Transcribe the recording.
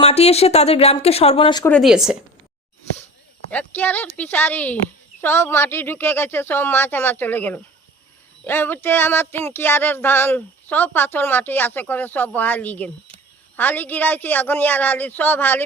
মাটি এসে তাদের গ্রামকে সর্বনাশ করে দিয়েছে। এক কিয়ারের পিসারি সব মাটি ঢুকে গেছে, সব মাছ আমার চলে গেল। এবারে আমার 3 কিয়ারের ধান সব পাথর মাটি আসে করে সব বহালি গেল। হালি গিরাইছি এখন আর হালি সব হালি।